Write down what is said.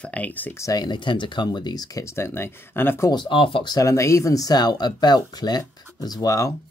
For 868, and they tend to come with these kits, don't they? And of course, Arfox sell, and they even sell a belt clip as well.